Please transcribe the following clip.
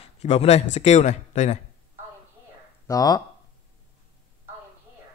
Thì bấm vào đây nó sẽ kêu này, đây này. Đó.